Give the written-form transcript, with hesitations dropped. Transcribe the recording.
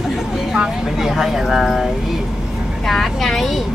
ไม่ได้ให้อะไร การ์ดไง